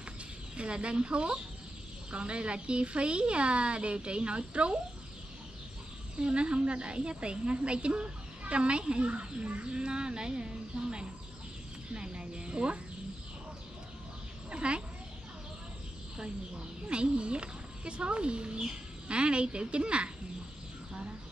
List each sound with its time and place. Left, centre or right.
0.6 s a woman's voice: right
6.1 s a woman's voice: right
14.5 s a sound: right
16.8 s a woman's voice: right